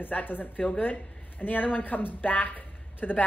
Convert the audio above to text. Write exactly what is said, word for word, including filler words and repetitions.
that doesn't feel good. And the other one comes back to the back.